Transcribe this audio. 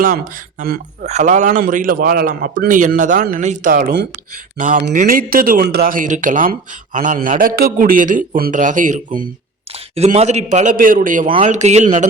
நம் ஹலாலான முறையில் வாழலாம் அப்படின்னு என்னதான் நினைத்தாலும் நாம் நினைத்தது ஒன்றாக இருக்கலாம், ஆனால் நடக்கக்கூடியது ஒன்றாக இருக்கும். இது மாதிரி பல பேருடைய வாழ்க்கையில் நடந்த.